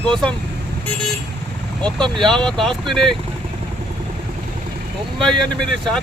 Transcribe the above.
కోసం మొత్తం యావత్ ఆస్తిని 98%